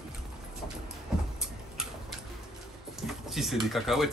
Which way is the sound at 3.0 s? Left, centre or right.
Centre.